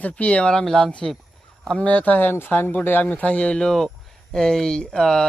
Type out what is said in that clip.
PM আর আমি লানশিপ। আপনি থাকেন সাইনবোর্ডে, আমি থাকি হইলো এই।